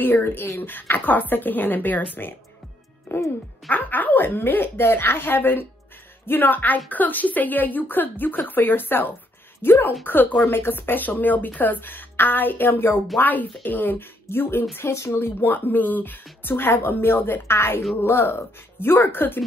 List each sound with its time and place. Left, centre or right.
0.0 s speech: left
3.7 s speech: left
15.0 s speech: left